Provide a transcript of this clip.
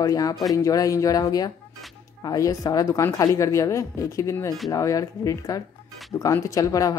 और यहाँ पर इंजोड़ा इंजोड़ा हो गया। हाँ ये सारा दुकान खाली कर दिया बे एक ही दिन में। लाओ यार क्रेडिट कार्ड, दुकान तो चल पड़ा।